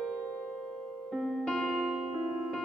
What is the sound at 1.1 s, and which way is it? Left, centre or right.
Music, centre.